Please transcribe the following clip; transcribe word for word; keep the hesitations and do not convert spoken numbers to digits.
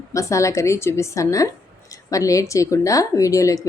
Masala curry చూపిస్తాను. మరి late చేయకుండా వీడియోలోకి.